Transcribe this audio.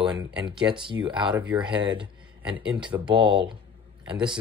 And gets you out of your head and into the ball. And this